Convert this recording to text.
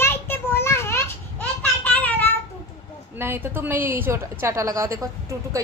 इतने बोला है एक काटा लगा टूटू को। नहीं तो तुम नहीं चाटा लगाओ। देखो टूटू।